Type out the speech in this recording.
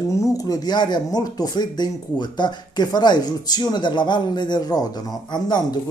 Un nucleo di aria molto fredda in quota che farà irruzione dalla valle del Rodano, andando